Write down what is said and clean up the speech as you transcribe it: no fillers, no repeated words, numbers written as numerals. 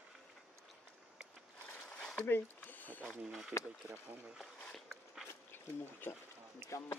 ទីមី អត់ឲ្យមានមកពី3គ្រាប់ផងមើលមកចាក់ ចាំ។